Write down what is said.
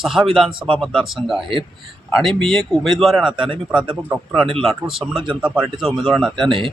6 विधानसभा मतदारसंघ आहेत आणि मी एक उमेदवार या नात्याने, मी प्राध्यापक डॉक्टर अनिल राठोड, समनक जनता पार्टीचा उमेदवार या नात्याने.